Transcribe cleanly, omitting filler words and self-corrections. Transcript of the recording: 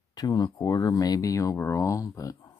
2 1/4 maybe overall, but